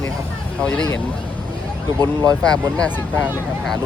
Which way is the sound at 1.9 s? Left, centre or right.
Right.